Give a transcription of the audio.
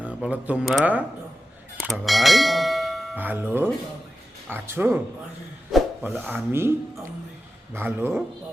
বলো তোমরা সবাই ভালো আছো? বলো আমি ভালো।